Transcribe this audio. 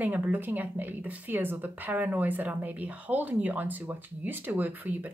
Of looking at maybe the fears or the paranoias that are maybe holding you onto what used to work for you, but